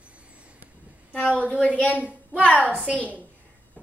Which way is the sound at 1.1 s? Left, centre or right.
Left.